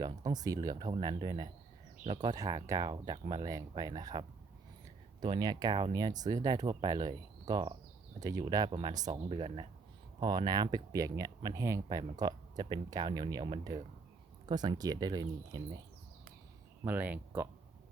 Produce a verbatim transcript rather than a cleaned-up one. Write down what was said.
องต้องสีเหลืองเท่านั้นด้วยนะ แล้วก็ทากาวดักแมลงไปนะครับ ตัวเนี้ยกาวเนี้ยซื้อได้ทั่วไปเลย ก็มันจะอยู่ได้ประมาณ สอง เดือนนะ พอน้ำเปียกๆเนี้ยมันแห้งไปมันก็จะเป็นกาวเหนียวๆเหมือนเดิม ก็สังเกตได้เลยนี่เห็นไหม แมลงเกาะ